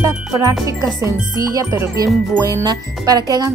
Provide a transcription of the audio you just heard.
Práctica sencilla pero bien buena para que hagan.